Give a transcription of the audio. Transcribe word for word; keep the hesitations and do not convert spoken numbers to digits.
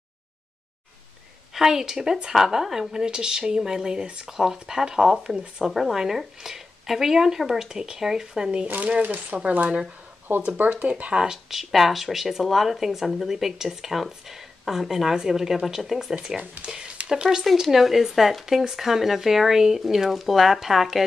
Hi YouTube, it's Hava. I wanted to show you my latest cloth pad haul from the Silverliner. Every year on her birthday, Carrie Flynn, the owner of the Silverliner, holds a birthday patch bash where she has a lot of things on really big discounts, um, and I was able to get a bunch of things this year. The first thing to note is that things come in a very, you know, blah package.